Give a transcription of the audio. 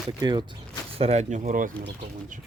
Такий от середнього розміру кавунчик.